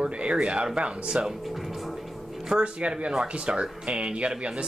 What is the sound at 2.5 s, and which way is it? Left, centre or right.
Speech, right.